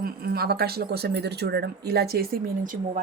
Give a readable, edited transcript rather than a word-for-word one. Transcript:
అవకాశాల కోసం ఎదురు చూడడం, ఇలా చేసి మీ నుంచి మూవ్.